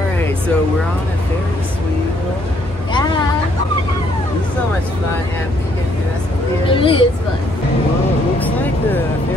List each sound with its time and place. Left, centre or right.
6.7 s speech: centre
8.4 s speech: centre